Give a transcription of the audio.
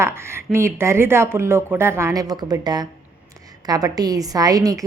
నీ దరిదాపుల్లో కూడా రానివ్వకు బిడ్డ. కాబట్టి ఈ సాయి నీకు.